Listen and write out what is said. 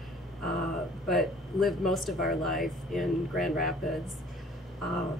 but lived most of our life in Grand Rapids.